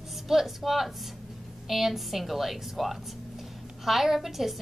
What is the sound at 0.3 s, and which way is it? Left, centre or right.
A woman's voice, centre.